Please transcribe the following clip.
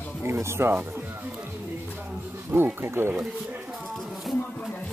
Even stronger. Ooh, can't go that way.